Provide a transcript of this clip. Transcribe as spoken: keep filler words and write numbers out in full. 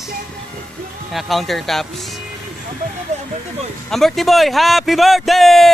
Na countertops. Ang birthday boy, ang birthday boy. Ang birthday boy, happy birthday!